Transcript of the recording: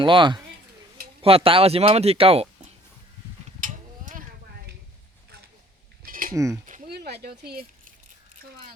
รอ พ่อตาว่าสิมาวันที่ 9 มื้ออื่นไหวเจ้าที่ เพราะว่า